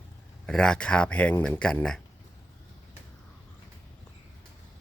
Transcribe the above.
ราคาแพงเหมือนกันนะ